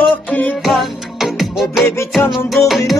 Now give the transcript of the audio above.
Ki van. O baby, qa në ndodhi?